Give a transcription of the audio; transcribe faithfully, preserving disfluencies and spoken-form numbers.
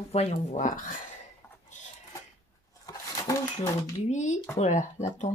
Voyons voir. Aujourd'hui, oh là là, la.